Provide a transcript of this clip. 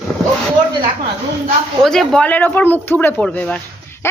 ও পড়বে, দেখো না, ও যে বলের ওপর মুখ থুবড়ে পড়বে এবার।